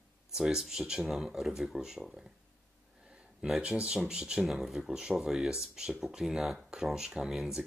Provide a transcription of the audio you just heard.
Co jest przyczyną rwy kulszowej? Najczęstszą przyczyną rwy kulszowej jest przepuklina krążka.